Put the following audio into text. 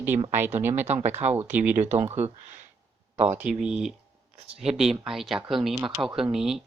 HDMI ตัวนี้ไม่ต้องไปเข้าทีวีโดยตรงคือ ต่อทีวี HDMI จากเครื่องนี้มาเข้าเครื่องนี้